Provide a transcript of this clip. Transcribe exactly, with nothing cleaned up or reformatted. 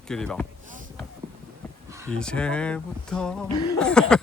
길이다. 이제부터.